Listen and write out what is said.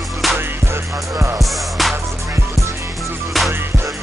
The day that I die. Have to be a G to the day that.